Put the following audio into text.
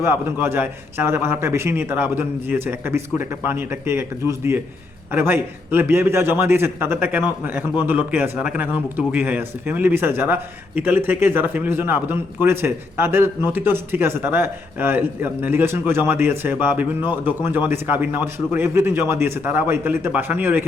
আবেদন করা যায়, 4,000 5,000 টাকা বেশি নিয়ে তারা আবেদন দিয়েছে, একটা বিস্কুট, একটা পানি, একটা কেক, একটা জুস দিয়ে। আরে ভাই, তাহলে বিআইবি যারা জমা দিয়েছে তাদেরটা কেন এখন পর্যন্ত লটকে আছে? তারা কেন এখন ভুক্তভোগী হয়ে আছে? ফ্যামিলি ভিসা যারা ইতালি থেকে যারা ফ্যামিলি ভিসার জন্য আবেদন করেছে তাদের নথি তো ঠিক আছে, তারা লিগালেশন করে জমা দিয়েছে বা বিভিন্ন ডকুমেন্ট জমা দিয়েছে, কাবিন নামা শুরু করে এভরিথিং জমা দিয়েছে, তারা আবার ইতালিতে বাসা নিয়ে রেখে।